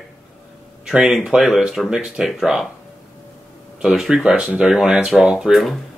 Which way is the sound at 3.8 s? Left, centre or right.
Centre.